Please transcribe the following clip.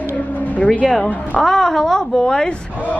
Here we go. Oh, hello, boys.